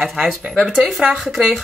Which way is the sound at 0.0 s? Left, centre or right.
Centre.